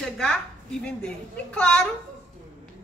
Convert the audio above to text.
Chegar e vender. E claro,